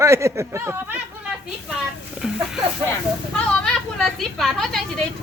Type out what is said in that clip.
เขาเอามาพูละ10 บาท เขาเอามาพูละ10 บาทเขาจังสิได้